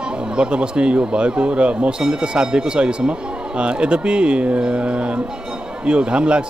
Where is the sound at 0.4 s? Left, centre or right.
Right.